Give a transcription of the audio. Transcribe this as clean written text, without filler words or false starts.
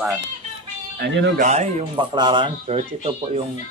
And you know guys, yung Baclaran Church, ito po yung